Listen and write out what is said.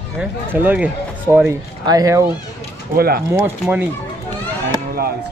चलोगे? Sorry, I have Ola. Most money. And Ola.